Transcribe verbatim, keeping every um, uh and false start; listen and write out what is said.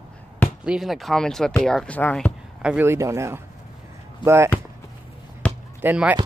Leave in the comments what they are, because I, I really don't know. But then my